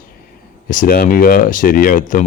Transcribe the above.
ഇസ്ലാമിക ശരീഅത്തും.